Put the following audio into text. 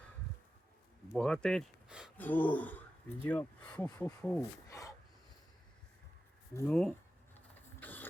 Богатырь. Идем. Фу-фу-фу. Ну.